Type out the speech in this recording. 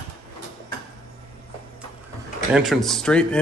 Entrance straight